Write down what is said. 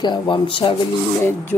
वंशावली में जो।